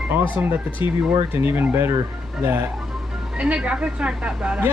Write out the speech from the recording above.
Awesome that the TV worked, and even better that... And the graphics aren't that bad.